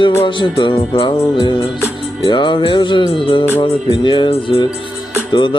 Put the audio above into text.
Właśnie to prawdą jest. Ja wiem, że to pieniędzy to.